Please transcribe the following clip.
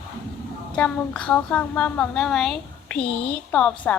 จำลุงเขาข้างบ้านบอกได้ไหม ผีตอบสาม